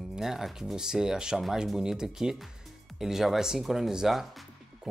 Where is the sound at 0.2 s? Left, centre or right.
Centre.